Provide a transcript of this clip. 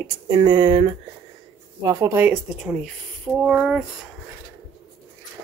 And then Waffle Day is the 24th.